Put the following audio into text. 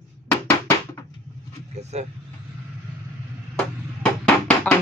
कैसा?